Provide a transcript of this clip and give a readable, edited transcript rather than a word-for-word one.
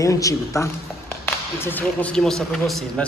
Antigo, tá? Não sei se eu vou conseguir mostrar pra vocês, mas